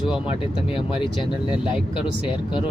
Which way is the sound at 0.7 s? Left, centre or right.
Left.